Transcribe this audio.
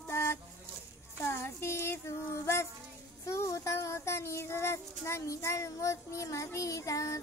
Ta si su bas su ta ta ni sa na mi al muslimati.